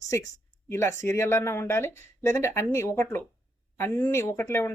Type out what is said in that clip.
6 ఇలా సీరియల్ అన్నా ఉండాలి, లేదంటే అన్ని ఒకట్లే.